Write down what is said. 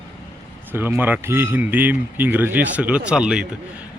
सगळं मराठी, हिंदी, इंग्रजी सगळं चाललं इथं.